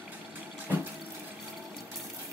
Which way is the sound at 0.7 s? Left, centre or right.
Right.